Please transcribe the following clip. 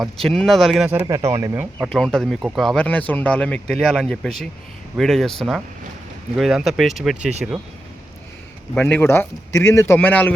చిన్న తగిలినా సరే పెట్టమండి మేము, అట్లా ఉంటుంది. మీకు ఒక అవేర్నెస్ ఉండాలి, మీకు తెలియాలని చెప్పేసి వీడియో చేస్తున్నా. ఇంకో ఇదంతా పేస్ట్ పెట్టి చేసిర్రు. బండి కూడా తిరిగింది 94.